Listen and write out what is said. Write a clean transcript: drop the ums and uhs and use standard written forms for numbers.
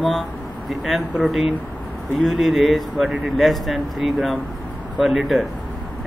The M protein usually raised, but it is less than 3 gram per liter.